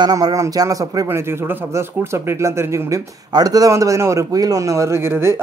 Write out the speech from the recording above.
மறக்காம நம்ம சேனலை சப்ஸ்கிரைப் பண்ணி வச்சுக்க சொல்லிட்டு அப்பதான் ஸ்கூல்ஸ் அப்டேட்லாம் தெரிஞ்சுக்க முடியும். அடுத்ததாக வந்து பார்த்தீங்கன்னா ஒரு புயல் ஒன்று வருகிறது.